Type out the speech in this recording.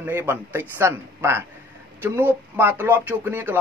បន្តិចសិន។ បាទ ជំនួបបាទធ្លាប់ជួបគ្នាកន្ល